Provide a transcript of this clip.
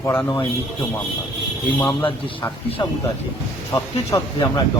করানো হয় মিথ্যে মামলা। এই মামলার যে সাক্ষী সাবুত আছে, ছত্রে ছত্রে আমরা।